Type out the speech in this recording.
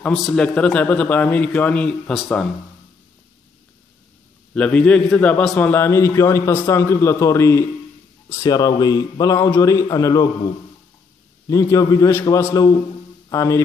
ئەم selector ە تایبەتە بە ئامێری پێوانی پەستان. لە ڤیدیۆیەکی تردا باسمان لە ئامێری پێوانی پەستان کرد لە تۆڕی سێڕەوگەی، بەڵام ئەو جۆرەی ئەنەلۆگ بوو. لینکی ئەو ڤیدیۆیش کە باس لەو ئامێری.